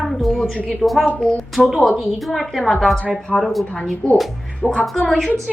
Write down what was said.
도 주기도 하고 저도 어디 이동할 때마다 잘 바르고 다니고 뭐 가끔은 휴지.